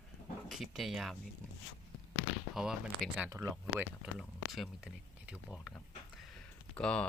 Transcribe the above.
คลิปจะยาวนิดนึง เพราะว่ามันเป็นการทดลองด้วยนะครับ ทดลองเชื่อมอินเทอร์เน็ตอย่างที่ผมบอกนะครับ ก็